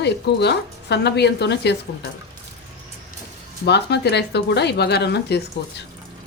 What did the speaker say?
ఎక్కువగా సన్న బియ్యంతోనే చేసుకుంటారు. బాస్మతి రైస్తో కూడా ఈ బగారన్నం చేసుకోవచ్చు.